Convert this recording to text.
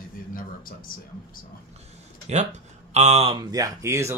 You're never upset to see him. So. Yep. Yeah, he is a